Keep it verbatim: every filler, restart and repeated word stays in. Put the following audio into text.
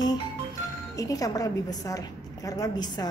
Ini kamar lebih besar karena bisa.